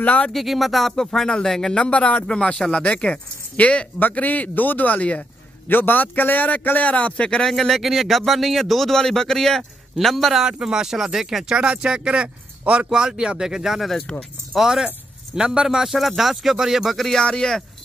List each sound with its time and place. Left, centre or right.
0.0 s speech: left
0.3 s speech: centre
0.9 s speech: centre
1.8 s a man's voice: left
7.2 s speech: left
7.4 s speech: centre
10.3 s speech: centre; by 12.8 s right
12.9 s a man's voice: centre
15.9 s speech: centre
16.9 s speech: centre